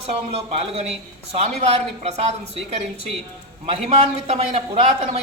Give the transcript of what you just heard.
ఉత్సవంలో పాల్గొని స్వామివారిని ప్రసాదం స్వీకరించి మహిమాన్వితమైన పురాతనమైన.